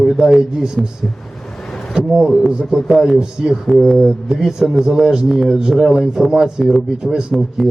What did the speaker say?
Відповідає дійсності. Тому закликаю всіх, дивіться незалежні джерела інформації, робіть висновки.